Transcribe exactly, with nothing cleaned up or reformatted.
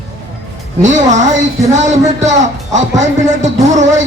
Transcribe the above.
ನೀವ ಈ ಕಿನಾಲ್ ಬಿಟ್ಟ ಆ ಪೈಪಿನಟ್ಟು ದೂರ ಹೋಗಿ.